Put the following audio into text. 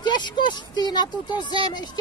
Těžkosti na tuto zem ještě.